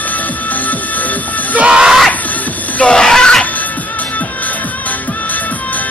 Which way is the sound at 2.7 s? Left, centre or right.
Centre.